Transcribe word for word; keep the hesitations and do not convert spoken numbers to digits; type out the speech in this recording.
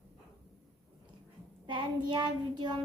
Ben diğer videom.